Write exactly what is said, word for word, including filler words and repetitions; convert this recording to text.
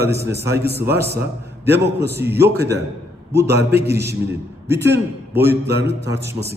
İradesine saygısı varsa demokrasiyi yok eden bu darbe girişiminin bütün boyutlarını tartışması.